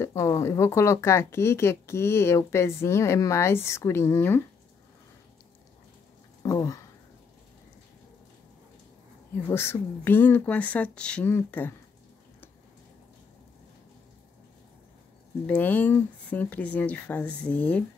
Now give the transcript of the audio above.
Ó, eu vou colocar aqui, que aqui é o pezinho, é mais escurinho. Ó. Eu vou subindo com essa tinta. Bem simplesinho de fazer.